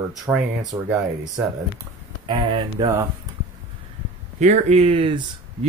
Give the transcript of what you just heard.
Trey Answer Guy 87, and here is